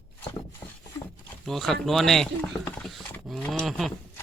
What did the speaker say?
นัวคักนัวแน่